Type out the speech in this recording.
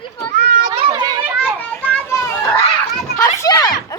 Hapşı.